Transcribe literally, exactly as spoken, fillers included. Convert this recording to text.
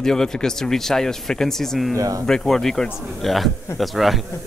The overclockers to reach higher frequencies and Yeah. break world records. Yeah, that's right.